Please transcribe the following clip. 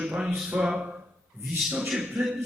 Państwa, w istocie plebiscytu.